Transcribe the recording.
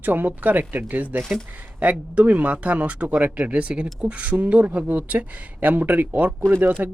চমৎকার একটা ড্রেস দেখেন, একদমই মাথা নষ্ট করা একটা ড্রেস। এখানে খুব সুন্দরভাবে হচ্ছে এমব্রয়ডারি ওয়ার্ক করে দেওয়া থাকবে।